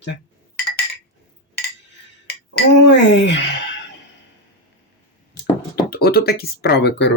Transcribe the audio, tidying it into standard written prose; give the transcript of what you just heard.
Ой. Ото такі справи, коротше.